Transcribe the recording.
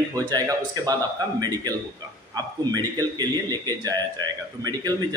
हो जाएगा, उसके बाद आपका मेडिकल होगा, आपको मेडिकल के लिए लेके जाया जाएगा। तो मेडिकल में।